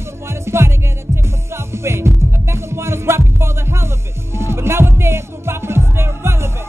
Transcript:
Try to get a tip of Subway. Back when I was rapping for the hell of it. But nowadays we're rapping to stay relevant.